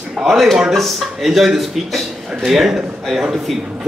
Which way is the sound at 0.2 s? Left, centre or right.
Centre.